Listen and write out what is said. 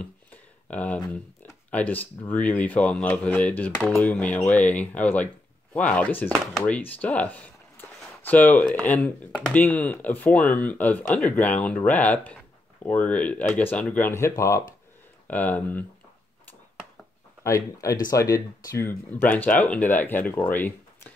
I just really fell in love with it. It just blew me away. I was like, wow, this is great stuff. So, and being a form of underground rap, or I guess underground hip hop, I decided to branch out into that category.